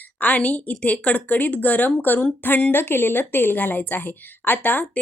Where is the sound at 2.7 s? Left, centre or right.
Left.